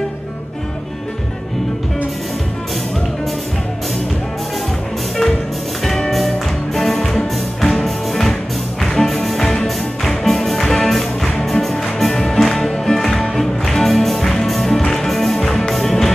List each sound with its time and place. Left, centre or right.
5.9 s music: centre